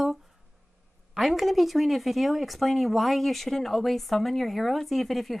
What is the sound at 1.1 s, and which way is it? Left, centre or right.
Speech, centre.